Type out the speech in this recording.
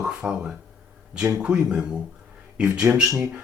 Chwałę. Dziękujmy Mu i wdzięczni.